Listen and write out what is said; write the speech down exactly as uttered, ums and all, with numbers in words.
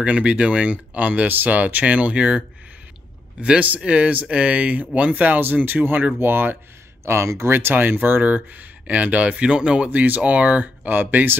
We're gonna be doing on this uh, channel here. This is a one thousand two hundred watt um, grid tie inverter. And uh, if you don't know what these are, uh, basically